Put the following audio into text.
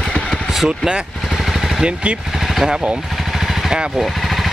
สุดนะ เนียนกิฟนะครับผม